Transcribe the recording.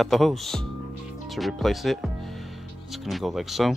Got the hose to replace it. It's gonna go like so.